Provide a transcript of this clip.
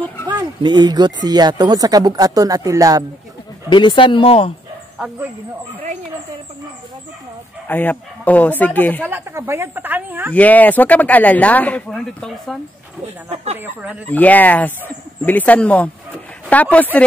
Niigot siya. Tungod sa kabugaton, Ate Love. Bilisan mo. Agoy, Ginoo. Try niyo lang pero pag nagragot na. Ay, oh, sige. Sala ta ka bayad pa tani ha. Yes, huwag ka mag-alala. 400,000? Yes. Bilisan mo. Tapos.